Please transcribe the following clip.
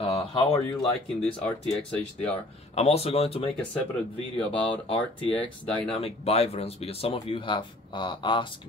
How are you liking this RTXHDR? I'm also going to make a separate video about RTX Dynamic Vibrance because some of you have asked